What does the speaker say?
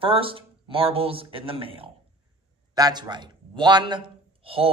First marbles in the mail. That's right, one whole.